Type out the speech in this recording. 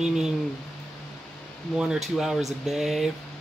1 or 2 hours a day.